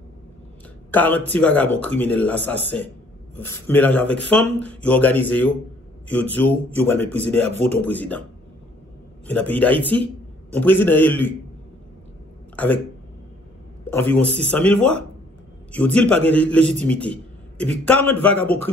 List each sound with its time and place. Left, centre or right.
0.9 s speech: centre
9.3 s a man's voice: centre
12.5 s speech: centre
13.8 s speech: centre